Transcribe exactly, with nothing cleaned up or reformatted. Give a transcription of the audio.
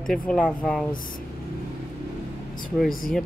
Eu vou lavar os, as florzinhas.